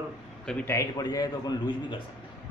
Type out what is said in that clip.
कभी टाइट पड़ जाए तो अपन लूज भी कर सकते हैं।